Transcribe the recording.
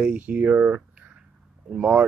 Here in March.